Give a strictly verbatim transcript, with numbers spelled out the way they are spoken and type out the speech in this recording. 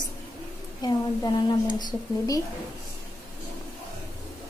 Banana milkshake ready.